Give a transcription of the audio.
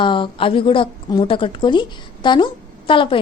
అవి కూడా మూట కట్టుకొని తను తలపై.